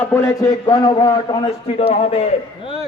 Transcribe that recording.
বলেছে গণভোট অনুষ্ঠিত হবে।